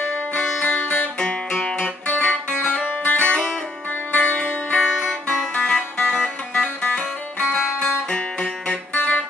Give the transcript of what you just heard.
(no speech)